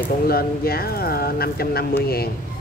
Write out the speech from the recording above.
Con lên giá 550.000.